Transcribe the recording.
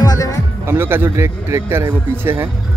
हम लोग का जो ट्रैक्टर है वो पीछे है।